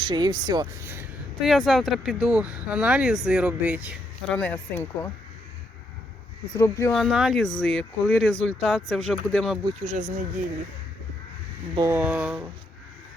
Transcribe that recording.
І все. То я завтра піду аналізи робити ранесенько. Зроблю аналізи, коли результат, це вже буде, мабуть, уже з неділі. Бо